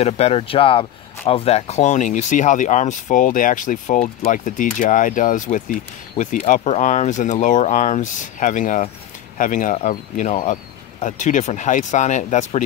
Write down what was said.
A better job of that cloning. You see how the arms fold? They actually fold like the DJI does with the upper arms and the lower arms having a two different heights on it. That's pretty